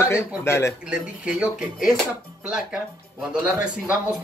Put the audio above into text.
Porque Dale. Les dije yo que esa placa, cuando la recibamos.